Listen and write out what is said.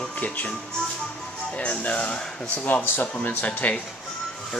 Kitchen. And this is all the supplements I take.